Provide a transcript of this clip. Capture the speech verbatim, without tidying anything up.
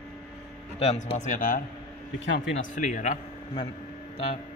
Den som man ser där. Det kan finnas flera, men där.